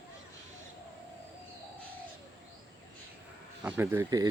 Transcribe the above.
আপনাদেরকে এই।